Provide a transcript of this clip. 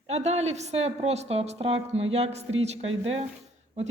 А далі все просто абстрактно, як стрічка йде. От.